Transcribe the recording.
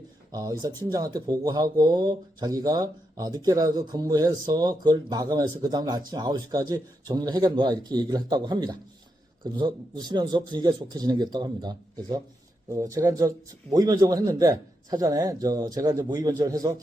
의사 팀장한테 보고하고 자기가 늦게라도 근무해서 그걸 마감해서 그 다음 아침 9시까지 정리를 해결 놓아 이렇게 얘기를 했다고 합니다. 그러면서 웃으면서 분위기가 좋게 진행됐다고 합니다. 그래서 제가 이제 모의 면접을 했는데 사전에 제가 이제 모의 면접을 해서.